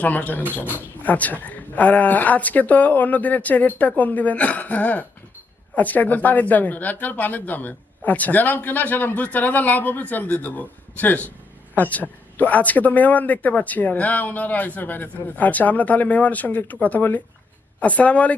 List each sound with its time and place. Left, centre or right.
0.0 s speech: centre